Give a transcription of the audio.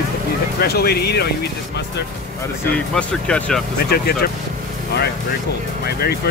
Special way to eat it, or you eat just mustard? I just eat mustard ketchup. Mustard ketchup. All right, very cool. My very first.